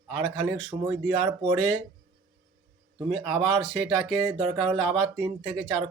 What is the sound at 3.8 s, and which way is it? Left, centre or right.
Speech, centre.